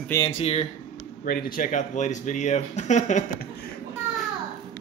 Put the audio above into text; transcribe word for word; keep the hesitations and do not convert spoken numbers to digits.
Fans here, ready to check out the latest video.